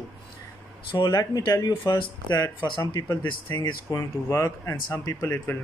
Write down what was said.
So let me tell you first that for some people this thing is going to work and some people it will